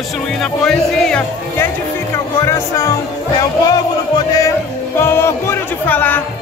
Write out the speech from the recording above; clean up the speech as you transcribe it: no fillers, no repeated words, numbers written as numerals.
Construindo a poesia que edifica o coração. É o povo no poder, com orgulho de falar.